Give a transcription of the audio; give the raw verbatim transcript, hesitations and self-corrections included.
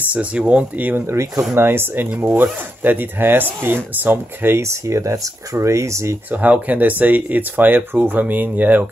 You won't even recognize anymore that it has been some case here. That's crazy. So how can they say it's fireproof? I mean, yeah, okay.